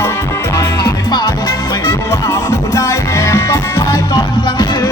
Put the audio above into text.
ควายหายไปไม่รู้ว่าผู้ใดแอบต้องควายตอนกลางคื